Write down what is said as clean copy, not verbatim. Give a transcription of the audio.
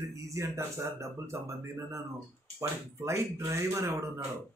Easy అంటారు sir డబ్బులు సంపాదన. నేను అన్నాను, వాడికి ఫ్లైట్ డ్రైవర్ ఎవడున్నాడో.